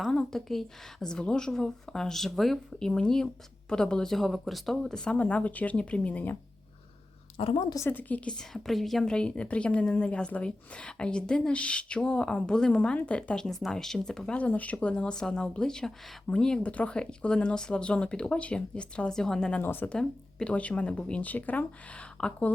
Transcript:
Такий, зволожував, живив, і мені подобалось його використовувати саме на вечірнє примінення. Аромат досить такий якийсь приємний, ненав'язливий. Єдине, що були моменти, теж не знаю, з чим це пов'язано, що коли наносила на обличчя, мені якби трохи, коли наносила в зону під очі, я старалась його не наносити, під очі в мене був інший крем, а коли